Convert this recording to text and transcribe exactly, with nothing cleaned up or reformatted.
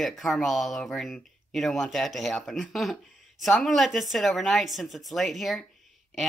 Get caramel all over, and you don't want that to happen. So I'm gonna let this sit overnight since it's late here.